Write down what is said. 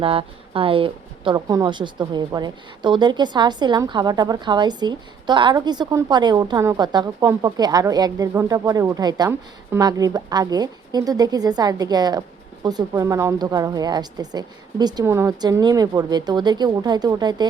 তখন অসুস্থ হয়ে পড়ে। তো ওদেরকে ছাড়ছিলাম, খাবার টাবার খাওয়াইছি। তো আরও কিছুক্ষণ পরে ওঠানোর কথা, কমপক্ষে আরও 1-1.5 ঘন্টা পরে উঠাইতাম মাগরিব আগে। কিন্তু দেখি যে চারদিকে প্রচুর পরিমাণ অন্ধকার হয়ে আসতেছে, বৃষ্টি মনে হচ্ছে নেমে পড়বে। তো ওদেরকে উঠাইতে উঠাইতে।